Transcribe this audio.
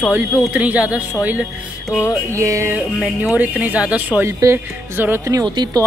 Soil पे उतनी ज़्यादा सॉइल, ये मैन्योर इतनी ज़्यादा सॉइल पे ज़रूरत नहीं होती। तो।